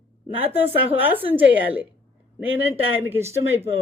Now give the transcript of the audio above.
నాతో సహవాసం చేయాలి, నేనంటే ఆయనకి ఇష్టమైపోవాలి.